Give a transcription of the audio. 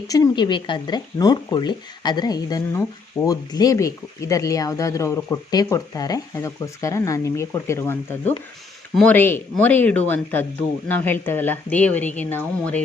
ಹೆಚ್ಚು ನಿಮಗೆ ಬೇಕಾದರೆ ನೋಡಿಕೊಳ್ಳಿ, ಆದರೆ ಇದನ್ನು ಓದಲೇಬೇಕು. ಇದರಲ್ಲಿ ಯಾವುದಾದ್ರೂ ಅವರು ಕೊಟ್ಟೇ ಕೊಡ್ತಾರೆ, ಅದಕ್ಕೋಸ್ಕರ ನಾನು ನಿಮಗೆ ಕೊಟ್ಟಿರುವಂಥದ್ದು. ಮೊರೆ, ಮೊರೆ ಇಡುವಂಥದ್ದು. ನಾವು ಹೇಳ್ತೇವಲ್ಲ, ದೇವರಿಗೆ ನಾವು ಮೊರೆ.